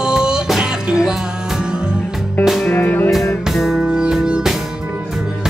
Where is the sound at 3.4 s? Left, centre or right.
Centre.